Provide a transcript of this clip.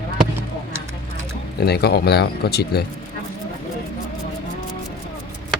ไหนๆก็ออกมาแล้วก็ฉีดเลย